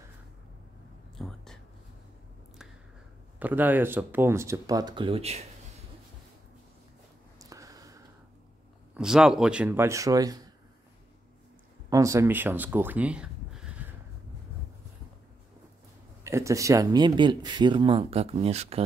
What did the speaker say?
Вот. Продается полностью под ключ. Зал очень большой. Он совмещен с кухней. Это вся мебель фирма, как мне сказали.